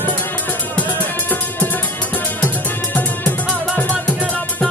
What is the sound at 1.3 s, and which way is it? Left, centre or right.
Music, left.